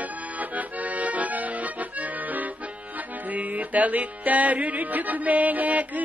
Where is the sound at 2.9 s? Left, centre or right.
Right.